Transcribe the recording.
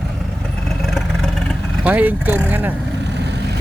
ขอให้เองจมงั้นน่ะ